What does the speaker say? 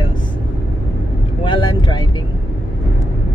While I'm driving.